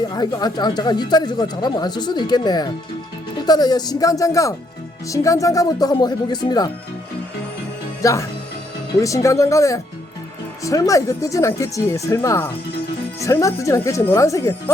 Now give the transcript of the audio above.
아, 이거, 잠깐, 이짜리 저거 잘하면 안 쓸 수도 있겠네. 일단은 신간장갑을 또 한번 해보겠습니다. 자, 우리 신간장갑에 설마 이거 뜨진 않겠지. 설마 뜨진 않겠지. 노란색이.